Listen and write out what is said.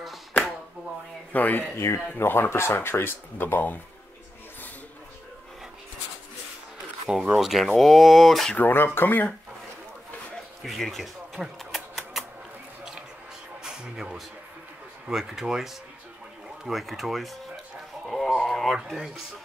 Full of bologna. I No, you 100% traced the bone. Little girl's getting, oh, she's growing up. Come here. Here, you get a kiss. Come here. Give me nibbles. You like your toys? You like your toys? Oh, thanks.